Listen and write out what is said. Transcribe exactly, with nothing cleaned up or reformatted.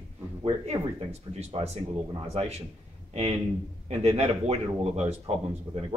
Mm-hmm. where everything's produced by a single organization. And, and then that avoided all of those problems with integration.